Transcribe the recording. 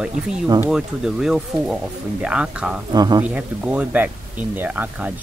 If you go to the real full off in the Akha, we have to go back in the Akha.